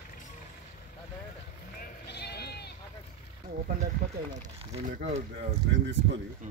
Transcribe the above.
Open లేకపోతే లేక drain తీసుకొని.